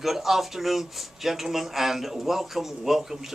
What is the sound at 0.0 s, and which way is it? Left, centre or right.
Speech, centre.